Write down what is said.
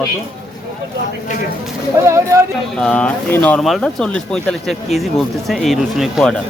কত? এই নর্মালটা 40-45 টাকা কেজি বলতেছে এই রসুনের কোয়াটা।